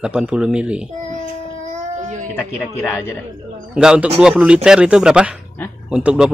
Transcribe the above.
80 mili. Kita kira-kira aja deh. Enggak, untuk 20 liter itu berapa? Hah? Untuk 20